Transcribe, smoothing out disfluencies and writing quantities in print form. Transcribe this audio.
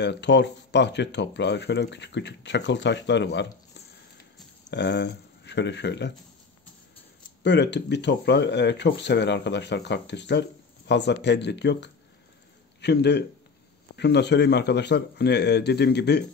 Torf, bahçe toprağı, şöyle küçük küçük çakıl taşları var. Şöyle şöyle. Böyle bir toprağı çok sever arkadaşlar kaktüsler. Fazla perlit yok. Şimdi şunu da söyleyeyim arkadaşlar. Hani dediğim gibi.